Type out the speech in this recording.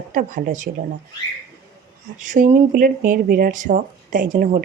একটা ভালো ছিল না। আর সুইমিং পুলের মেয়ের বিরাট শখ, তাই জন্য।